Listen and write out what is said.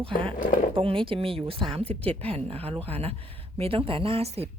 ลูกค้าตรงนี้จะมีอยู่ 37 แผ่นนะคะ ลูกค้านะมีตั้งแต่หน้า 10